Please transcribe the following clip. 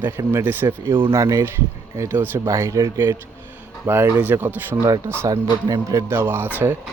দেখেন মেডিসেফ ইউনানির, এটা হচ্ছে বাইরের গেট। বাইরে যে কত সুন্দর একটা signboard name plate দেওয়া আছে।